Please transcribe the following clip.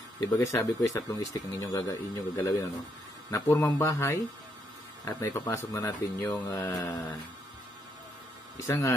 Diba guys, sabi ko is tatlong stick ang inyong gagalawin, ano? Napurmang bahay at naipapasok na natin yung isang